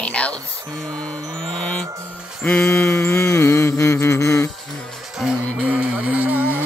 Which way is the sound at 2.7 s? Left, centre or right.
Left.